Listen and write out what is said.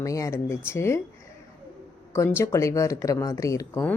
செம்மையாக இருந்துச்சு. கொஞ்சம் குலைவாக இருக்கிற மாதிரி இருக்கும்.